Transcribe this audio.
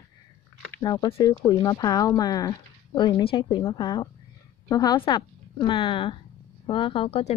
เราก็ซื้อขุยมะพร้าวมา เอ้ยไม่ใช่ขุยมะพร้าว มะพร้าวสับมา เพราะว่าเขาก็จะ